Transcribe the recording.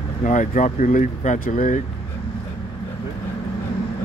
All right, drop your leaf and pat your leg.